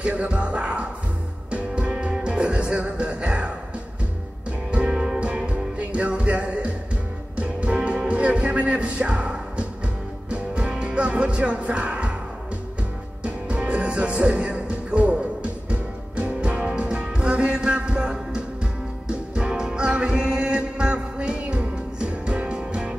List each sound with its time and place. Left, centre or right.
0.1 s music: right
4.9 s music: centre
13.2 s music: right